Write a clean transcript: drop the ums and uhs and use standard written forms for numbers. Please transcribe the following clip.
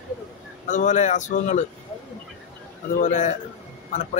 അതുപോലെ അസുഖങ്ങൾ, അതുപോലെ.